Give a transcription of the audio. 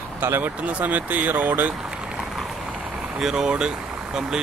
തലവെട്ടുന്ന സമയത്ത് ഈ road complete.